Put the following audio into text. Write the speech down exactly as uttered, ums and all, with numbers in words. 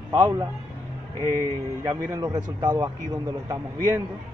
Paula, eh, ya miren los resultados aquí donde lo estamos viendo.